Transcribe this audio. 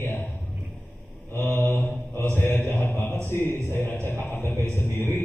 Ya, kalau saya jahat banget sih, saya cetak KTP sendiri.